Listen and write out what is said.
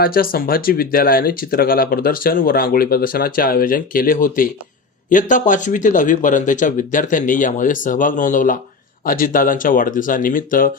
संभाजी विद्यालयाने चित्रकला प्रदर्शन व रांगोळी प्रदर्शनाचे आयोजन केले होते. इयत्ता 5वी ते 10वी पर्यंतच्या विद्यार्थ्यांनी यामध्ये सहभाग नोंदवला. अजितदादांच्या वाढदिवसानिमित्त.